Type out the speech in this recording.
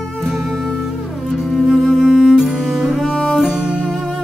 (no speech)